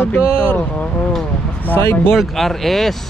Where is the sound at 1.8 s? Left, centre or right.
Left.